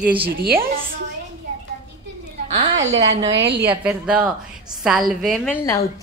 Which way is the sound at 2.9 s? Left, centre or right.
Centre.